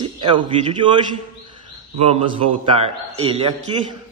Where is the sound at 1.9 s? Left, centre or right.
Centre.